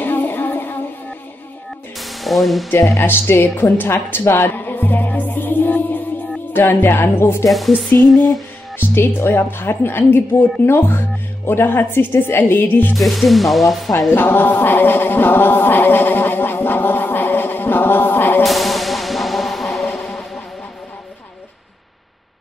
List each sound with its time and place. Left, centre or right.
0.0 s a sound: left
2.0 s music: centre
3.0 s speech: left
3.5 s music: left
6.5 s speech: left
12.9 s music: centre
14.1 s chant: left
18.4 s music: centre